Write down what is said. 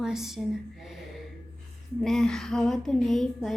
আসছে না, মানে হাওয়া তো নেই।